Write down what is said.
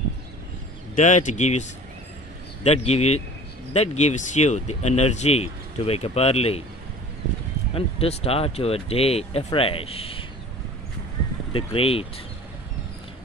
That gives you the energy to wake up early and to start your day afresh. The great.